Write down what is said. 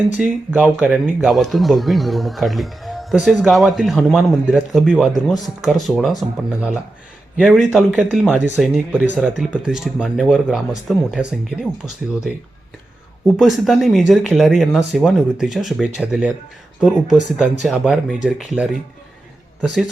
यांची गावकऱ्यांनी गावातून भव्य मिरवणूक काढली. तसेच गावातील हनुमान मंदिरात अभिवादन व सत्कार सोहळा संपन्न झाला. यावेळी तालुक्यातील माजी सैनिक, परिसरातील प्रतिष्ठित मान्यवर, ग्रामस्थ मोठ्या संख्येने उपस्थित होते. उपस्थितांनी मेजर खिलारी यांना सेवानिवृत्तीच्या शुभेच्छा दिल्यात, तर उपस्थितांचे आभार मेजर खिलारी तसेच.